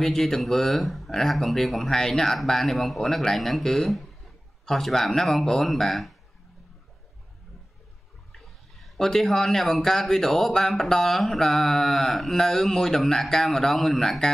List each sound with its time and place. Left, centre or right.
0.0 s speech: centre
8.3 s speech: centre